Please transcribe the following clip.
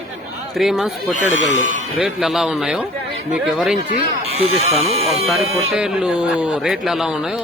3 months పొట్టేడు పిల్లలు రేట్లు ఎలా ఉన్నాయో మీకు వివరించి చూపిస్తాను. ఒకసారి పొట్టేళ్ళు రేట్లు ఎలా ఉన్నాయో.